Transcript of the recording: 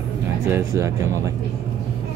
Ncɛ sü a kemo bai.